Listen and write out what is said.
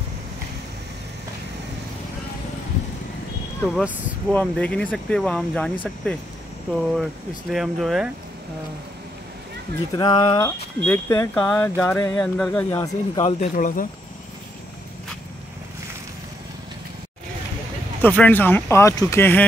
तो बस वो हम देख ही नहीं सकते, वहाँ हम जा नहीं सकते, तो इसलिए हम जो है जितना देखते हैं कहाँ जा रहे हैं अंदर का, यहाँ से निकालते हैं थोड़ा सा। तो फ्रेंड्स हम आ चुके हैं।